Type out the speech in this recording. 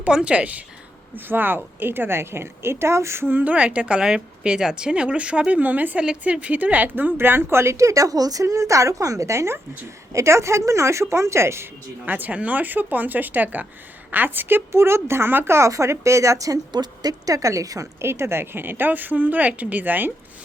50। Wow, এটা দেখেন, এটাও সুন্দর একটা কালারে পেয়ে যাচ্ছেন। এগুলো সবই মোমেন্স অ্যালেক্সের ভিতরে একদম ব্র্যান্ড কোয়ালিটি। এটা হোলসেল নিলে তো আরও কমবে, তাই না? জি। এটাও থাকবে 950। জি। আচ্ছা, 950 টাকা। আজকে পুরো ধামাকা অফারে পেয়ে যাচ্ছেন প্রত্যেকটা কালেকশন। এইটা দেখেন, এটাও সুন্দর একটা ডিজাইন।